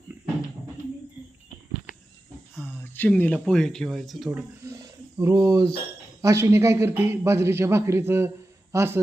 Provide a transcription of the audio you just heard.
हां, चिमणीला पोहे ठेवायचं थोडं रोज. अश्विनी काय करते, बाजरीच्या भाकरीचं असं.